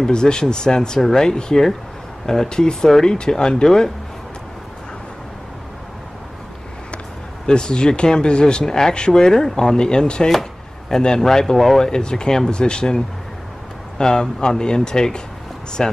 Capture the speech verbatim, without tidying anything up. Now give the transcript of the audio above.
Position sensor right here, uh, T thirty to undo it. This is your cam position actuator on the intake, and then right below it is your cam position um, on the intake sensor.